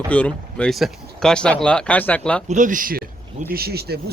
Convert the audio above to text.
Bakıyorum Veysel. Kaç takla? Kaç takla? Bu da dişi. Bu dişi işte bu.